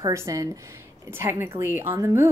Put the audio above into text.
Person technically on the moon.